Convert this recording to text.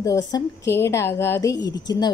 ദിവസം കേടാകാതെ ഇരിക്കുന്ന.